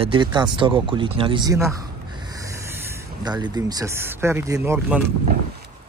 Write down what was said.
19 року літня резина. Далі дивимося спереді, Нордман.